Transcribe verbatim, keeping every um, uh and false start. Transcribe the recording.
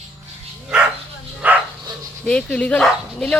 ദേ കിളികൾ. നിലോ.